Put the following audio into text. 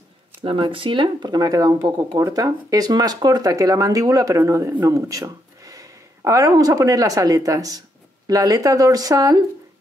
La maxila, porque me ha quedado un poco corta. Es más corta que la mandíbula, pero no mucho. Ahora vamos a poner las aletas. La aleta dorsal.